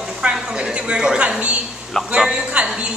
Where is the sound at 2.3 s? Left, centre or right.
Right.